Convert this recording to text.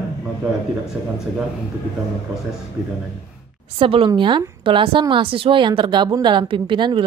Maka tidak segan-segan untuk kita memproses pidananya. Sebelumnya, belasan mahasiswa yang tergabung dalam pimpinan